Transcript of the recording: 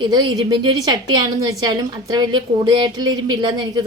ഇത് ഇരുമ്പിന്റെ ഒരു ചട്ടിയാണെന്ന് വെച്ചാലും അത്ര വലിയ കൂടുതലായിട്ടുള്ള ഇരുമ്പില്ലെന്ന് എനിക്ക്.